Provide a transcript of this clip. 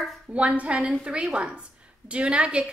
1, 10, and 3 ones. Do not get